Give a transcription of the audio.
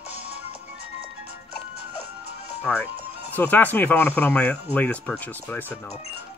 Alright, so it's asking me if I want to put on my latest purchase, but I said no.